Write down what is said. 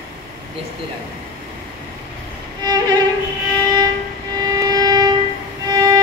Jai Shri Ram.